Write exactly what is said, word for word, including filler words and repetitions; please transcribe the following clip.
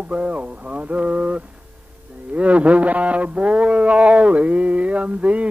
Bell hunter. There is a wild boar all in the.